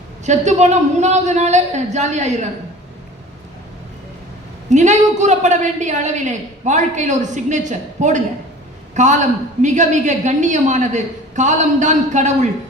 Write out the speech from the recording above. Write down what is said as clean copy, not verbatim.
செத்து போனா மூணாவது நாளே ஜாலியாயிடுறாங்க. நினைவு கூறப்பட வேண்டிய அளவிலே வாழ்க்கையில் ஒரு சிக்னேச்சர் போடுங்க. காலம் மிக மிக கண்ணியமானது. காலம்தான் கடவுள்.